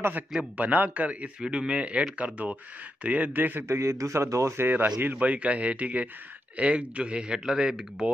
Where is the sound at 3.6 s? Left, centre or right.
Right.